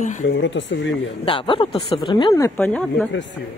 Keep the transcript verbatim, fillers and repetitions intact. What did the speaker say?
Но ворота современные. Да, ворота современные, понятно. Но красиво.